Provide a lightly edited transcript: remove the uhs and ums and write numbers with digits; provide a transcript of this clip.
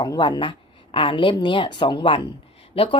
2 วันนะ อ่านเล่มนี้2 วัน แล้วก็